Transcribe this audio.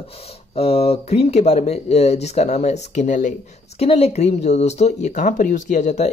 Cream के बारे में जिसका नाम है स्किनेले। स्किनेले क्रीम जो दोस्तों ये कहाँ पर यूज़ किया जाता है?